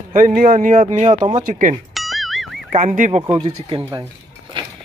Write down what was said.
ହେଇ ନିଅ ନିଅ ନିଅ ତମ ଚିକେନ। କାନ୍ଦି ପକଉଛି ଚିକେନ ପାଇଁ।